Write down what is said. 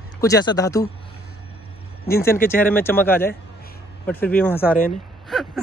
कुछ ऐसा धातु जिनसे इनके चेहरे में चमक आ जाए, बट फिर भी हम हंसा रहे हैं इन्हें।